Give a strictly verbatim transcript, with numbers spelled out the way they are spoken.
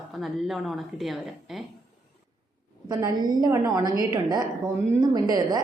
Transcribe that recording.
അപ്പോൾ നല്ലവണ്ണം ഉണക്കിയിട്ട് ഞാൻ വരാം. ഏ അപ്പം നല്ലവണ്ണം ഉണങ്ങിയിട്ടുണ്ട്. അപ്പോൾ ഒന്നും മിണ്ടരുത്.